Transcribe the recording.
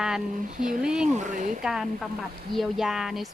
าร healing หรือการบำบัดเยียวยาใน